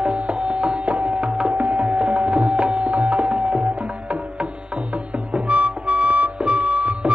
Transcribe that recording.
(no speech)